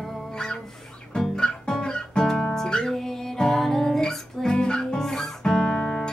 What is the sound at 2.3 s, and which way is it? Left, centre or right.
Music, centre.